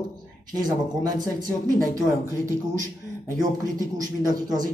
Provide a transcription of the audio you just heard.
És nézem a komment szekciót, mindenki olyan kritikus, meg jobb kritikus, mint akik az.